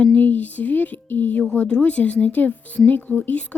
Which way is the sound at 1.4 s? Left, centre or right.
Centre.